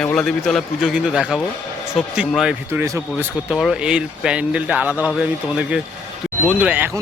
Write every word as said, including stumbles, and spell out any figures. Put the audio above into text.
OLA Debitala পুজো কিন্তু দেখাবো। সত্যি তোমরা এর ভিতরে এসে প্রবেশ করতে পারো। এই প্যান্ডেলটা আলাদাভাবে আমি তোমাদেরকে, বন্ধুরা, এখন।